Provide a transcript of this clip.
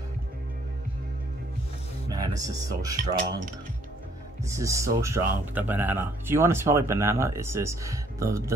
Man, this is so strong. This is so strong, the banana. If you want to smell like banana, it's this. The